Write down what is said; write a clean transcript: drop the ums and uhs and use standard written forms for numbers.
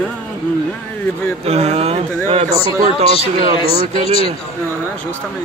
Entendeu? É, dá pra cortar o acelerador que ele. Aham, justamente.